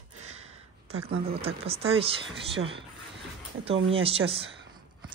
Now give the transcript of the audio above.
Так, надо вот так поставить. Все. Это у меня сейчас.